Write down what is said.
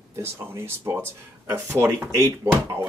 This only sports a 48 watt hour.